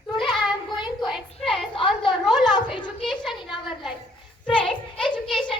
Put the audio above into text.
Today I am going to express on the role of education in our life. Friends, education.